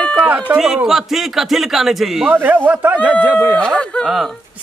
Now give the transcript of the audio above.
कथी कथी कथी ले कानै छै? बहुत हे होता जे जेबै हम। हां।